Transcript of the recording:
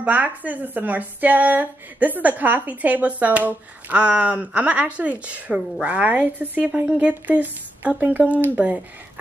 Boxes and some more stuff. This is the coffee table, so I'm gonna actually try to see if I can get this up and going, but